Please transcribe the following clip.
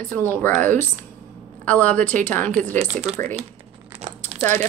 It's in a little rose. I love the two-tone because it is super pretty. So I